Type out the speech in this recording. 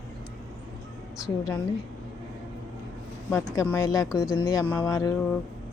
చూడండి బతుకమ్మ ఎలా కుదిరింది. అమ్మవారు.